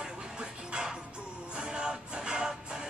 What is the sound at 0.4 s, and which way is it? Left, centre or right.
Music, centre.